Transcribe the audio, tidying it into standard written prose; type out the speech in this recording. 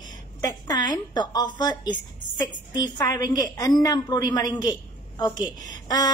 That time the offer is 65 ringgit, 65 ringgit. Okay.